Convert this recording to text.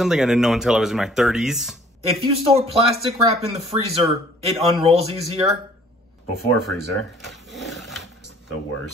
Something I didn't know until I was in my 30s. If you store plastic wrap in the freezer, it unrolls easier. Before freezer, the worst.